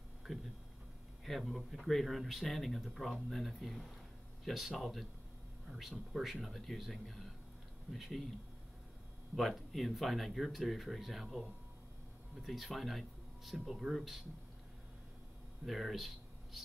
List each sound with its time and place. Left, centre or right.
0.2 s a sound: centre
1.2 s speech: centre
9.3 s speech: centre
12.4 s speech: centre
15.6 s speech: centre